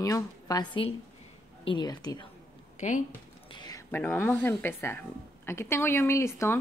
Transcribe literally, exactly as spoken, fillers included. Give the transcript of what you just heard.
Fácil y divertido, ¿ok? Bueno, vamos a empezar. Aquí tengo yo mi listón.